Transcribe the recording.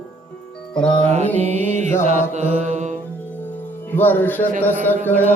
प्राणी जात. वर्षत सकळ.